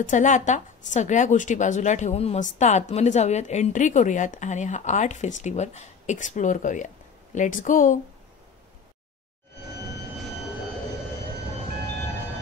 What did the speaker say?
चला आता सगळ्या गोष्टी बाजूला ठेवून मस्त आतमध्ये जाऊयात, एंट्री करूयात आणि हा art festival explore करूयात. Let's go.